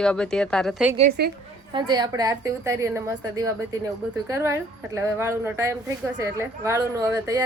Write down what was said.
દીવાબત્તી અત્યારે થઈ ગઈ છે. સાંજે આપણે આરતી ઉતારી અને મસ્ત દીવાબત્તીને એવું બધું કરવાનું. એટલે હવે વાળુનો ટાઈમ થઈ ગયો છે, એટલે વાળુનું હવે તૈયાર.